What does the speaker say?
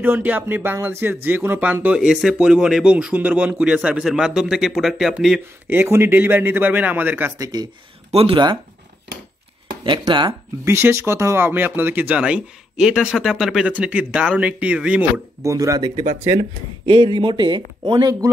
ড্রোনটি আপনি বাংলাদেশের যে কোনো প্রান্ত এসে পরিবহন এবং সুন্দরবন কুরিয়ার সার্ভিসের মাধ্যম থেকে প্রোডাক্টটি আপনি এখনই ডেলিভারি নিতে পারবেন আমাদের কাছ থেকে। বন্ধুরা, একটা বিশেষ কথাও আমি আপনাদেরকে জানাই, এটার সাথে আপনারা পেয়ে যাচ্ছেন একটি দারুণ একটি রিমোট। বন্ধুরা দেখতে পাচ্ছেন এই রিমোটে অনেকগুলো